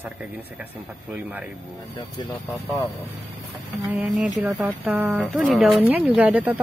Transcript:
Besar kayak gini saya kasih 45.000. Ada pilototol. Nah ya nih pilototol. Tuh di daunnya juga ada.